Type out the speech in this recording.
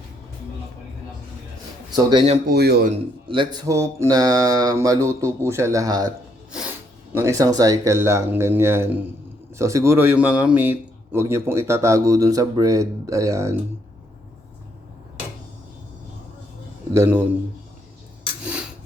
So, ganyan po yun. Let's hope na maluto po siya lahat ng isang cycle lang. Ganyan. So, siguro yung mga meat, huwag niyo pong itatago dun sa bread. Ayan. Ganun.